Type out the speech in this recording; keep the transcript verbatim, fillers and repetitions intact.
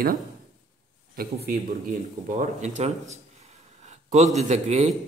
هيكون في برجين كبار entrance called the Great.